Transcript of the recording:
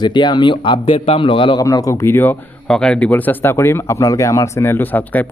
যেতিয়া আমি আপডেট পাম, লগালগ আপোনালোকক ভিডিঅ' সহকাৰে দিবলৈ চেষ্টা কৰিম। আপোনালোকে আমাৰ চেনেলটো ছাবস্ক্ৰাইব।